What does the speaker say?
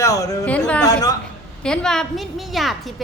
เห็นว่า เนาะ เห็นว่ามีญาติที่